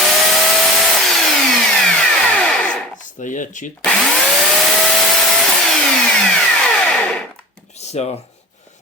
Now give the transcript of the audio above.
Стає чітко. Вся.